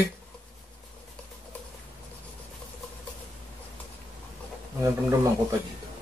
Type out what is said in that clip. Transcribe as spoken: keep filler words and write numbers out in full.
Naramdaman ko pa dito.